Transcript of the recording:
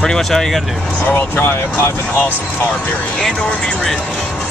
Pretty much all you got to do. Or we'll drive an awesome car, period. And or be rich.